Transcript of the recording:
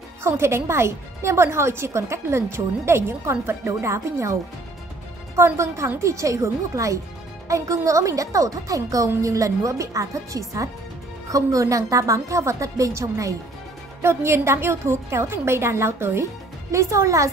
Không thể đánh bại nên bọn họ chỉ còn cách lẩn trốn để những con vật đấu đá với nhau. Còn Vương Thắng thì chạy hướng ngược lại. Anh cứ ngỡ mình đã tẩu thoát thành công nhưng lần nữa bị A Thất truy sát. Không ngờ nàng ta bám theo vào tận bên trong này. Đột nhiên đám yêu thú kéo thành bầy đàn lao tới. Lý do là.